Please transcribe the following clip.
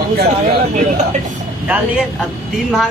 डाल दिए। अब 3 भाग।